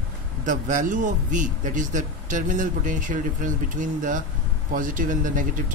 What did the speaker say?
The value of V, that is the terminal potential difference between the positive and the negative.